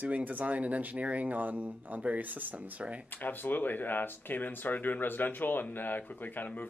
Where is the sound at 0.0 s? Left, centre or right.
Right.